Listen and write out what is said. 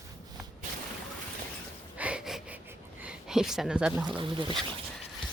І все назад на головну доріжку.